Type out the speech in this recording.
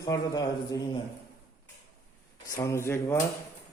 Yuxarıda da ayrıca yenə sanuzel var.